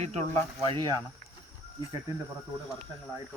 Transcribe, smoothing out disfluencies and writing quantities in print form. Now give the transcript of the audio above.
ുള്ള വഴിയാണ് ഈ കെട്ടിന്റെ പുറത്തൂടെ വർഷങ്ങളായിട്ട്.